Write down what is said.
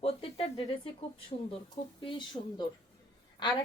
প্রত্যেকটা ড্রেসই খুব সুন্দর, খুবই সুন্দর। আর।